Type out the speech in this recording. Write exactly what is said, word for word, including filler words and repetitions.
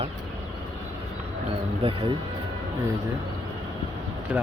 দেখাই, এই যে।